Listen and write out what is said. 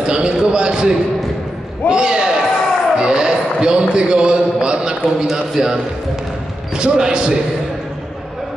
Kamil Kowalczyk. Jest! Jest! Piąty gol. Ładna kombinacja wczorajszych.